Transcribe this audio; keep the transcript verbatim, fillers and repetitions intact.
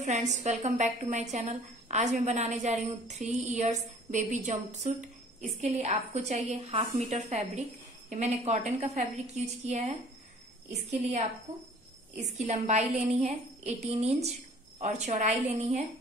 Friends, welcome back to my channel. आज मैं बनाने जा रही हूँ three years baby jumpsuit. इसके लिए आपको चाहिए half metre fabric. ये मैंने कॉटन का फैब्रिक यूज किया है। इसके लिए आपको इसकी लंबाई लेनी है अठारह इंच और चौड़ाई लेनी है।